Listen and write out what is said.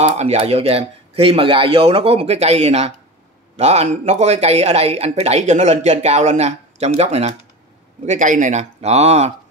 Anh gài vô cho em. Khi mà gài vô nó có một cái cây này nè. Đó anh, nó có cái cây ở đây, anh phải đẩy cho nó lên trên cao lên nè, trong góc này nè. Cái cây này nè. Đó.